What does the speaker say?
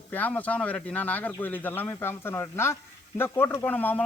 ஃபேமஸான வெரைட்டினா நாகர்கோவில் இதெல்லாமே ஃபேமஸான வெரைட்டினா இந்த கோட்டுக்கோணம் மாம்பழம்.